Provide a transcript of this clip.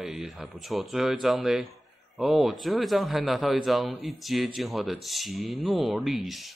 也还不错。最后一张呢？哦，最后一张还拿到一张一阶进化的奇诺利。